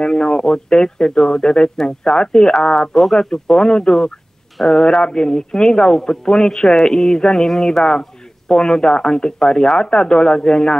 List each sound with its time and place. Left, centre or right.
0.0 s speech: left
2.9 s speech: centre
3.2 s speech: left